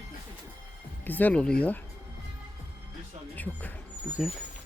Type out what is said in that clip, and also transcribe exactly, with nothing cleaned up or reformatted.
Güzel oluyor. Çok güzel.